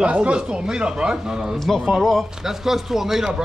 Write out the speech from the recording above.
That's close to a meter, bro. No, no, it's not far off. That's close to a meter, bro.